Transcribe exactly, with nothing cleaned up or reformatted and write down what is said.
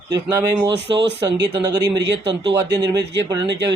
कृष्णामाई महोत्सव संगीत नगरी मिरजेत तंतुवाद्य निर्मितीचे प्रेरणेच्या.